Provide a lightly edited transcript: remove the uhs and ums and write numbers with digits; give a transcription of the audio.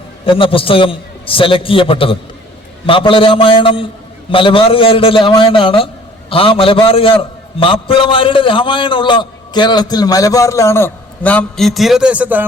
എന്ന പുസ്തകം സെലക്ട് ചെയ്യപ്പെട്ടത്. മാപ്പിള രാമായണം മലബാറുകാരുടെ രാമായണമാണ്. ആ മലബാറുകാർ മാപ്പിളമാരുടെ രാമായണമുള്ള കേരളത്തിൽ മലബാറിലാണ് നാം ഈ തീരദേശത്താണ്.